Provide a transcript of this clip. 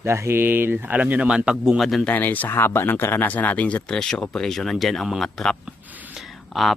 Dahil alam nyo naman, pagbungad ng tunnel sa haba ng karanasan natin sa treasure operation, nandyan ang mga trap.